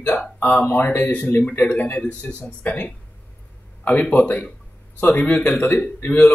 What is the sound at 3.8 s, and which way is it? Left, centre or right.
Speech, left.